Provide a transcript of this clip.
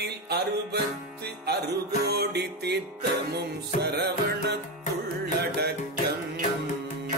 66 கோடி தீர்த்தமும் சரவணத்துள்ளடக்கம்.